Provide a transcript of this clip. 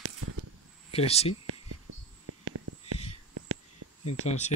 Crecí. Entonces.